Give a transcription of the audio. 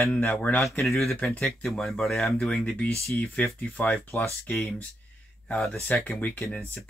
And we're not going to do the Penticton one, but I am doing the BC 55 plus games the second weekend in September.